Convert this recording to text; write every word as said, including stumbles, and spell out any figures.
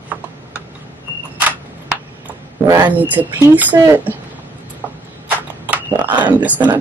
where I need to piece it. So I'm just gonna